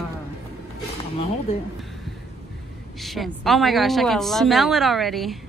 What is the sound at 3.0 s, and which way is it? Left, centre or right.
Speech, centre.